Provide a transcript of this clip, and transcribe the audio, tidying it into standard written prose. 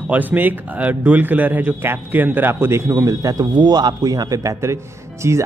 और इसमें एक डुअल कलर है जो कैप के अंदर आपको देखने को मिलता है, तो वो आपको यहाँ पे बेहतर चीज़।